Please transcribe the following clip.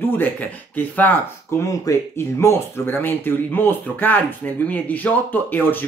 Dudek che fa comunque il mostro, veramente il mostro Karius nel 2018, e oggi